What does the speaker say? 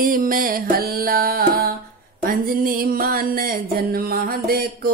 में हल्ला। अंजनी माँ ने जन्मा देखो।